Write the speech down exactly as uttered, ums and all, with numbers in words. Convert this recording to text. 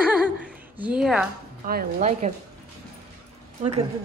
Yeah, I like it. Look at the